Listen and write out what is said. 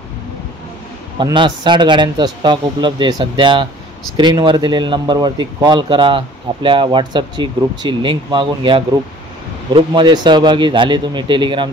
50-60 गाड्यांचा स्टॉक उपलब्ध आहे सध्या. स्क्रीनवर दिलेल्या नंबरवरती कॉल करा. आपल्या व्हॉट्सअपची ग्रुपची लिंक मागून घ्या. ग्रुपमध्ये सहभागी झाले तुम्ही टेलिग्राम.